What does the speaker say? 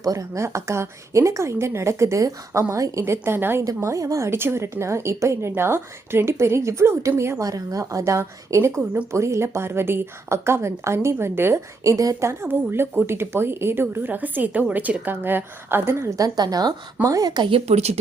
போறாங்க. அக்கா என்னக்கா இங்க நடக்குது? ஆமா இந்த தனா இந்த மாயாவை அடிச்சு வரட்டுனா இப்ப என்னன்னா ரெண்டு பேரும் இவ்வளோ ஒற்றுமையா வராங்க. அதான் எனக்கு ஒன்றும் புரியல பார்வதி. அக்கா வந்து அண்ணி வந்து இந்த தனாவை உள்ள கூட்டிட்டு போய் ஏதோ ஒரு ரகசியத்தை உடைச்சிருக்காங்க. அதனால தான் தனா மாயா கையை பிடிச்சிட்டு.